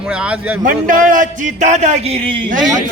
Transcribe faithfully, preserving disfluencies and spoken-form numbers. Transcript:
आज या मंडळाची दादागिरी.